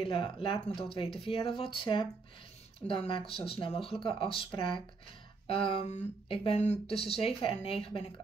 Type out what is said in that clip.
Laat me dat weten via de WhatsApp. Dan maken we zo snel mogelijk een afspraak. Ik ben tussen 7 en 9 ben ik.